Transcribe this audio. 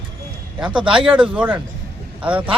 ఎంత దాగాడు చూడండి. అది.